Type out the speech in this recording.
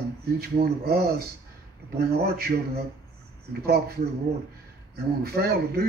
Each one of us to bring our children up in the proper fear of the Lord. And when we fail to do